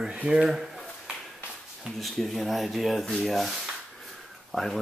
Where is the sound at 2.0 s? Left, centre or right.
Centre.